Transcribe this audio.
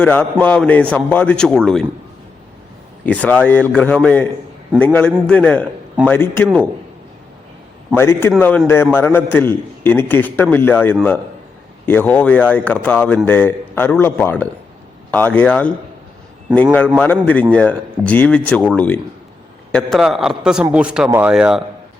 ആത്മാവിനെ സമ്പാദിച്ചു കൊള്ളുവിൻ. ഇസ്രായേൽ ഗൃഹമേ, നിങ്ങൾ എന്തിന് മരിക്കുന്നു? മരിക്കുന്നവന്റെ മരണത്തിൽ എനിക്ക് ഇഷ്ടമില്ല എന്ന് യഹോവയായ കർത്താവിന്റെ അരുളപ്പാട്. ആകയാൽ നിങ്ങൾ മനം തിരിഞ്ഞ് ജീവിച്ചു കൊള്ളുവിൻ. എത്ര അർത്ഥസമ്പുഷ്ടമായ